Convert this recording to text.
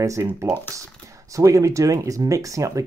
Resin blocks. So what we're going to be doing is mixing up the